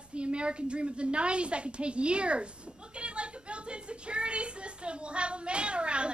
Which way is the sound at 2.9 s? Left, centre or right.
Right.